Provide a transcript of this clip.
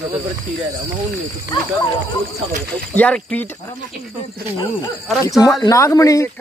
यार पीट नागमणि।